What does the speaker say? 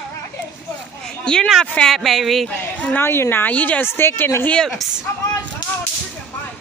You're not fat, baby. No, you're not. You just thick in the hips. I'm always behind on the freaking bike.